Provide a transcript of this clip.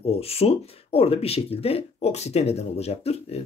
O su orada bir şekilde oksite neden olacaktır.